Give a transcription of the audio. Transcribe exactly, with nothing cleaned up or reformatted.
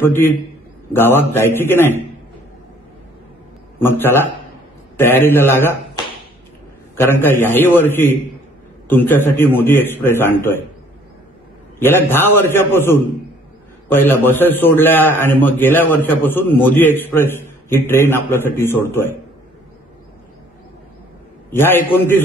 गणपती गावात जायची की नाही? मग चला, तयारीला लागा, कारण का याही वर्षी तुमच्यासाठी मोदी एक्सप्रेस आणतोय. गेल्या दहा वर्षापासून पहिला बसेस सोडल्या आणि मग गेल्या वर्षापासून मोदी एक्सप्रेस ही ट्रेन आपल्यासाठी सोडतोय. ह्या एकोणतीस.